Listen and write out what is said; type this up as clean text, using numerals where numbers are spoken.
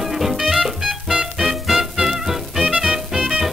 (no speech)